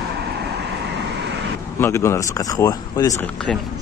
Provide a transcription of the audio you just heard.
McDonald's qa texwa, wa days ɣa yeqqim.